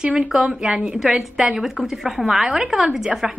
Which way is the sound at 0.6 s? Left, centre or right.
Right.